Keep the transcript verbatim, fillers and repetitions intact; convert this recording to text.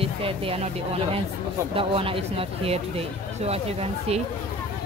They said they are not the owner, hence the owner is not here today. So as you can see.